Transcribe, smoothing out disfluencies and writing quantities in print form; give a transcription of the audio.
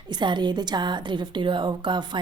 ఈ శారీ అయితే 350 ఒక.